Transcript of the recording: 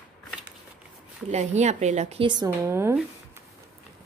એટલે અહીં આપણે લખીશું.